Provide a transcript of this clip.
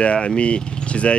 امی چیزای.